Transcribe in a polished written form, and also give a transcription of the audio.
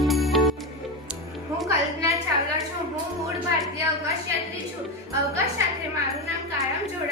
હું કલ્પના ચાવલા છું. હું મૂળ ભારતીય અવકાશયાત્રી છું. અવકાશ સાથે મારું નામ કાયમ જોડાયેલું.